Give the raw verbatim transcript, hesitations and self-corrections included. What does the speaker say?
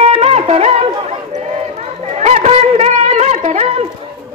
Mataram, Vande Mataram.